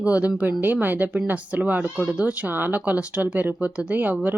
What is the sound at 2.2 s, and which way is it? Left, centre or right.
Speech, right.